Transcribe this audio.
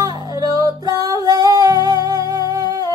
Otra vez.